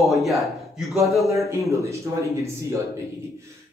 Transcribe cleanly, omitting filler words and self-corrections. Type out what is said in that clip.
باید. You gotta learn English. تو باید انگلیسی یاد بگیری.